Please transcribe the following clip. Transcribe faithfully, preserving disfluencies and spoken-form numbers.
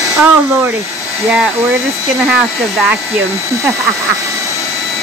Oh, Lordy. Yeah, we're just gonna have to vacuum.